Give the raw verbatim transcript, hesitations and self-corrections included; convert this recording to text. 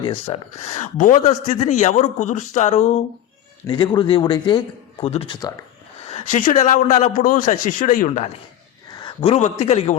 చేస్తాడు. బోధ స్థితిని ఎవరు కుదురుస్తారు? నిజ గురుదేవుడైతే కుదుర్చుతాడు. శిష్యుడు ఎలా ఉండాలి అప్పుడు? శిష్యుడై ఉండాలి, గురు భక్తి కలిగి.